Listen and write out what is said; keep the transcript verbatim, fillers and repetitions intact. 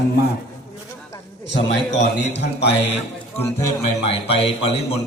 มาก สมัยก่อนนี้ท่านไปกรุงเทพใหม่ ๆ ไปปริมณ